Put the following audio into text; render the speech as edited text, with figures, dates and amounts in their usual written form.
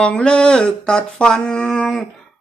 องเลิกตัดฟัน